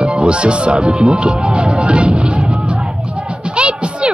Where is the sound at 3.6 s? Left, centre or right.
Right.